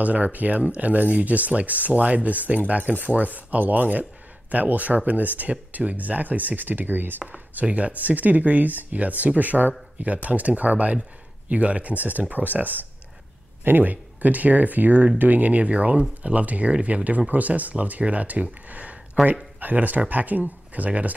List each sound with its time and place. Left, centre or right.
0.0 s speech: right
7.6 s speech: right
19.2 s speech: centre
19.6 s speech: right